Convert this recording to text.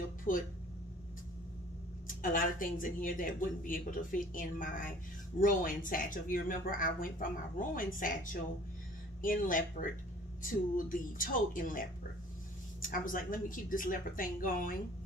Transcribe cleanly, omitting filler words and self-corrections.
Put a lot of things in here that wouldn't be able to fit in my Rowan satchel. If you remember, I went from my Rowan satchel in leopard to the tote in leopard. I was like, let me keep this leopard thing going.